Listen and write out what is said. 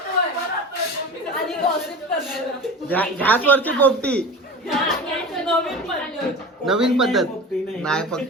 आणि गॉसिप करतो. गॅसवरची पोपटी. नवीन पद्धत. नवीन पद्धत नाही फक्त.